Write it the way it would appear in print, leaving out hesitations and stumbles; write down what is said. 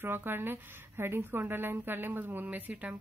Draw कर लें, headings को अंडरलाइन कर लें, मजमून में से टर्म।